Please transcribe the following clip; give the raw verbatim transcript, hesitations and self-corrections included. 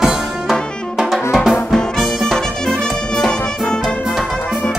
(no speech)